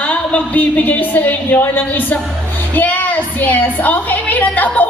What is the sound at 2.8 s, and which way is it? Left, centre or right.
A woman's voice, left.